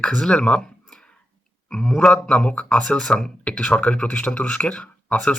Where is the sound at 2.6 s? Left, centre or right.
Left.